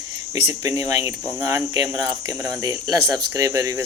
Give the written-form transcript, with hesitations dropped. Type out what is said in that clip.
Visit பண்ணி வாங்கிட்டு போங்க. On camera, off camera வந்து எல்லா சப்ஸ்கிரைபர்.